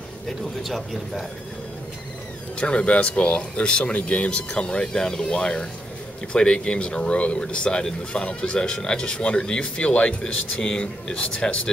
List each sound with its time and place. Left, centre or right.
0.7 s speech: centre
2.6 s speech: left